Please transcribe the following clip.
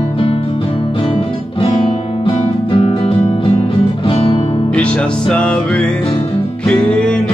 Ella sabe que